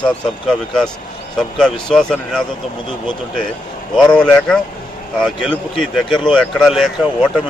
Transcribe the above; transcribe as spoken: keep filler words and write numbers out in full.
సాత్ సబ్కా వికాస్ సబ్కా విశ్వాస్ అనే నినాదంతో ముందుకు పోతుంటే ఓర్వలేక, ఆ గెలుపుకి దగ్గరలో ఎక్కడా లేక ఓటమి.